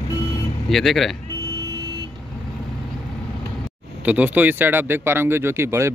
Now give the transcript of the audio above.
ये देख रहे हैं। तो दोस्तों इस साइड आप देख पा रहे होंगे जो कि बड़े